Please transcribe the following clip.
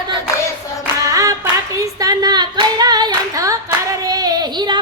દેશમાં. પાકિસ્તાનના કર્યા અંધકાર રે હીરા.